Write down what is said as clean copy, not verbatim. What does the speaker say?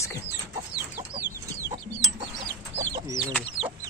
इसके।